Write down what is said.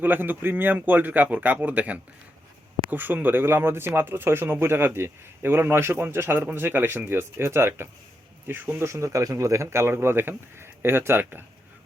এগুলো কিন্তু প্রিমিয়াম কোয়ালিটির কাপড়, কাপড় দেখেন খুব সুন্দর। এগুলো আমরা দিচ্ছি মাত্র 690 টাকা দিয়ে। এগুলো 950, 1050-এর কালেকশন দিয়ে আছে। এ হচ্ছে আরেকটা, কি সুন্দর সুন্দর কালেকশনগুলো দেখেন, কালারগুলো দেখেন। এই হচ্ছে আরেকটা।